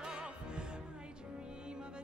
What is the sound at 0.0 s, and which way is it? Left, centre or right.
Music, right.